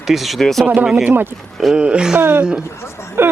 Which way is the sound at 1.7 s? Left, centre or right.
Centre.